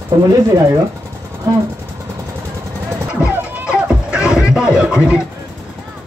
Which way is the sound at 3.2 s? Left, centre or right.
Centre.